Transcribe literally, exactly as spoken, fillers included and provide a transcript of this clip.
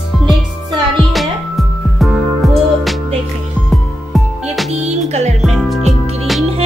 Next sari है वो देखिए, ये तीन कलर में, एक ग्रीन है।